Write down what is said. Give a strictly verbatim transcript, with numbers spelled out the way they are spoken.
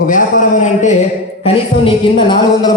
వ్యాపారం అని అంటే కనీసం నీ కింద నాలుగు వందల.